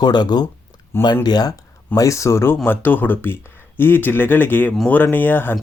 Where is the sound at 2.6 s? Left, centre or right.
Left.